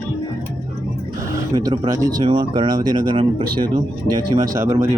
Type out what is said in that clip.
મિત્રો, પ્રાચીન સમયમાં કર્ણાવતી નગર નામ પ્રસિદ્ધ હતું, જ્યાંથી માં સાબરમતી.